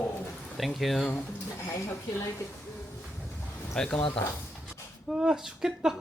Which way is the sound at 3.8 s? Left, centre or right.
Centre.